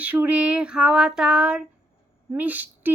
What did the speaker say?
সুরে হাওয়া তার মিষ্টি।